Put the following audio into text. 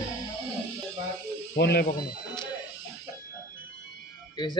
Phone లేపకుండా.